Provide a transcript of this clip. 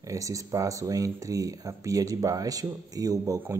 Esse espaço entre a pia de baixo e o balcão.